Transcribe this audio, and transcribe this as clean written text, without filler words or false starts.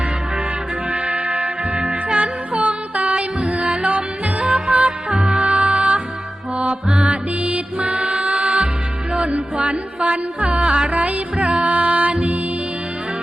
ฉันคงตายเมื่อลมเหนือพัดพา หอบอดีตมา ปล้นขวัญฟันข้าไร้ปราณี